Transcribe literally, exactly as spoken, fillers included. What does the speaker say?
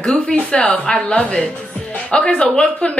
Goofy self, I love it. Okay, so one's putting